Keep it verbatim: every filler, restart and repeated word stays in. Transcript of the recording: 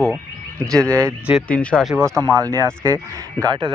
যে যে তিনশো আশি বস্তা মাল নিয়ে আজকে গাড়িটা।